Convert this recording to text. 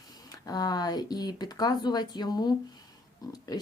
І підказувати йому.